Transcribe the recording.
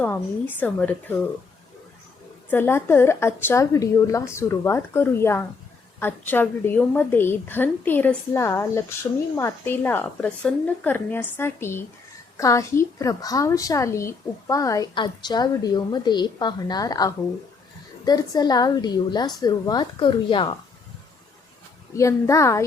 स्वामी समर्थ. चला तर आजच्या व्हिडिओला सुरुवात करूया. आजच्या व्हिडिओमध्ये धनतेरसला लक्ष्मी मातेला प्रसन्न करण्यासाठी काही प्रभावशाली उपाय आजच्या व्हिडिओमध्ये पाहणार आहोत. तर चला व्हिडिओला सुरुवात करूया. यंदा.